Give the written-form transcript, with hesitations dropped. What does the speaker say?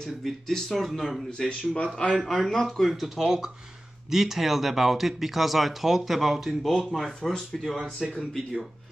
With distorted normalization, but I'm not going to talk detailed about it because I talked about in both my first video and second video.